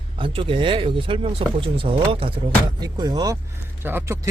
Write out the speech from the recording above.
안쪽에 여기 설명서, 보증서 다 들어가 있고요. 자, 앞쪽.